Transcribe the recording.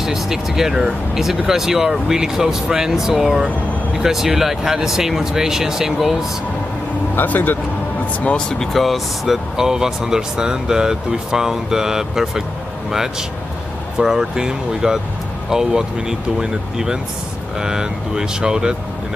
To stick together? Is it because you are really close friends or because you like have the same motivation, same goals? I think that it's mostly because that all of us understand that we found a perfect match for our team. We got all what we need to win at events, and we showed it in